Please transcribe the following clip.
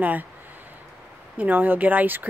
You know, he'll get ice cream.